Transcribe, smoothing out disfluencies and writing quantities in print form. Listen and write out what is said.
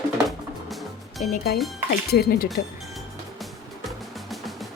എന്നേക്കായും height വരുന്നുണ്ട് കേട്ടോ.